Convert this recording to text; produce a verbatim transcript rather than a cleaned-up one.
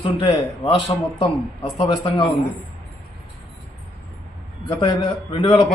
చూస్తుంటే రాష్ట్రం మొత్తం అస్తవ్యస్తంగా ఉంది. గత రెండు వేల.